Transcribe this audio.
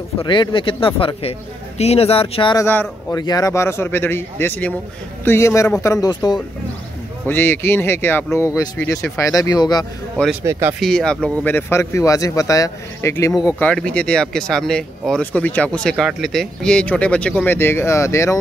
Rate में कितना फ़र्क है, 3000, 4000 और 1100-1200 रुपये धड़ी देसी लीमू। तो ये मेरा मोहतरम दोस्तों, मुझे यकीन है कि आप लोगों को इस वीडियो से फ़ायदा भी होगा और इसमें काफ़ी आप लोगों को मैंने फ़र्क भी वाज़ेह बताया। एक लीमू को काट भी देते आपके सामने और उसको भी चाकू से काट लेते। ये छोटे बच्चे को मैं दे रहा हूँ।